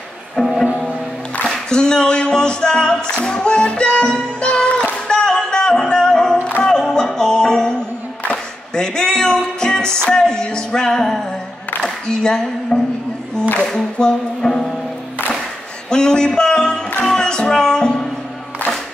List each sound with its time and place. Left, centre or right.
0.4 s music: centre
1.7 s music: left
12.1 s a sound: centre
13.9 s music: centre
15.9 s a sound: centre
17.0 s music: centre